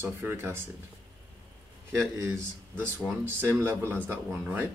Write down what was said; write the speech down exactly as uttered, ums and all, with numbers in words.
Sulfuric acid. Here is this one, same level as that one, right?